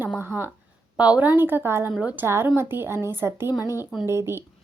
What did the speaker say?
నమః. పౌరాణిక కాలంలో చారుమతి అనే సతీమణి ఉండేది.